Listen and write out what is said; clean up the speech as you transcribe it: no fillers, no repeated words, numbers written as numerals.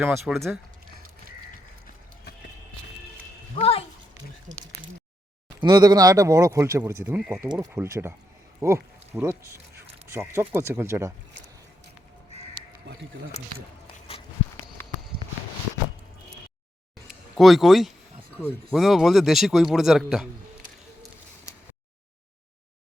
মাছ পড়েছে। বন্ধুরা দেখুন আর একটা বড় খোলসে পড়েছে, দেখুন কত বড় খোলসেটা, ও পুরো চকচক করছে খোলসেটা। কই কই বন্ধু বলছে দেশি কই পড়েছে আরেকটা।